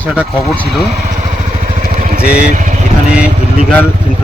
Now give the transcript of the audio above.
একটা খবর ছিল যে এখানে ইলিগাল।